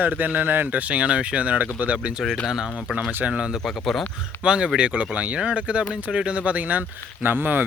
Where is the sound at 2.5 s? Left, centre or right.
Centre.